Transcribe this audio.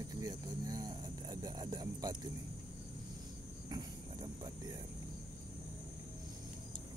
Kelihatannya ada empat ini. Ada empat dia.